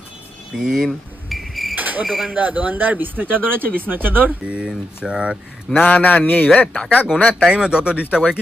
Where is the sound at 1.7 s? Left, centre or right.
Right.